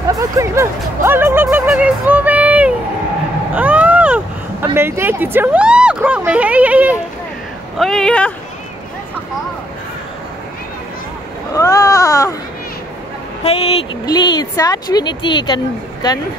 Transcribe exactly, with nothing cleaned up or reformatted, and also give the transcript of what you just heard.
Have a quick look. Oh, look, look, look, look, it's moving. Oh, amazing. Ti che ruak ruak mai hei hei. Oi ha. Oh. Hey, Lisa Trinity kan kan.